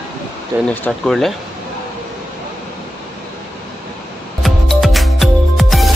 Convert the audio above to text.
ট্ৰেইনে start কৰিলে।